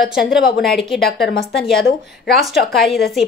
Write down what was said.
చంద్రబాబు నాయుడికి డాక్టర్ మస్తాన్ యాదవ్, రాష్ట్ర కార్యదర్శి.